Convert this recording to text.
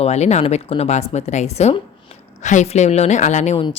నానబెట్టుకున్న basmati rice high ఫ్లేమ్లోనే అలానే ఉంచి.